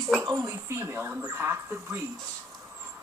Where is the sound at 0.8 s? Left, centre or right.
Right.